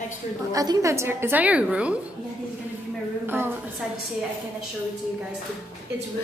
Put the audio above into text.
Extra door. I think that's your, is that your room? Yeah, this is gonna be my room, but sad to say I cannot show it to you guys. It's really